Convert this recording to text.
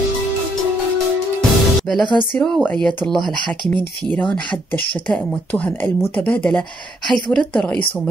بلغ صراع آيات الله الحاكمين في إيران حد الشتائم والتهم المتبادلة، حيث رد رئيس